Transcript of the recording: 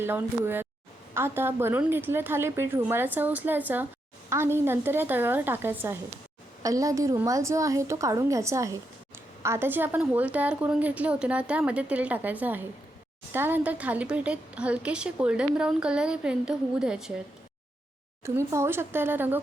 लावून घेऊयात. आता बनवून घेतलेलं थालीपीठ रुमालाचा उचलायचा आणि नंतर या तव्यावर टाकायचं आहे. अल्लादी रुमाल जो आहे तो काढून घ्यायचा आहे. आता जे आपण होल तयार करून घेतले होते ना, त्यामध्ये तेल टाकायचं आहे. त्यानंतर थालीपीठ हे हलकेसे golden brown colour येईपर्यंत होऊ द्यायचे आहेत. तुम्ही पाहू शकता याला रंग.